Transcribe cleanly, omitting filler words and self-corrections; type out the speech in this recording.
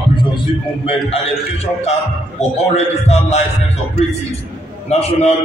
Operation Sweep Movement and Education Camp for all registered licensed operatives, National.